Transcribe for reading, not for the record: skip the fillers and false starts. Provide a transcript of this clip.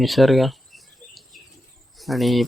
निसर्ग आणि.